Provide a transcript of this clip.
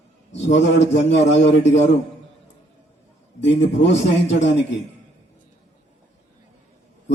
సోదరుడు జంగా రాఘవరెడ్డి గారు దీన్ని ప్రోత్సహించడానికి.